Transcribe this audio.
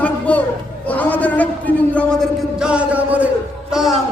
থাকবো ও আমাদের নেতৃবৃন্দ আমাদেরকে যা যা বলে তা।